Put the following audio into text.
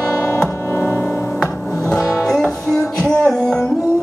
If you carry me.